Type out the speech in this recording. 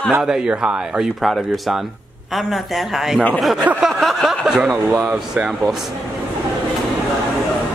Now that you're high, are you proud of your son? I'm not that high. No. Jonah loves samples.